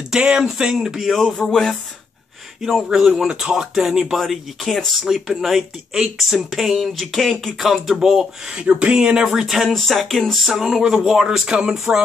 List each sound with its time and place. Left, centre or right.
0.1 s speech: centre
1.1 s a sound: centre
2.9 s speech: centre